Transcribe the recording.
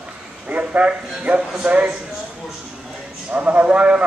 The attack yesterday on the Hawaiian.